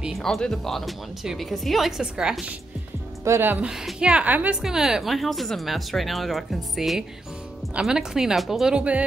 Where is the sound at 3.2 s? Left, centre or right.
Right.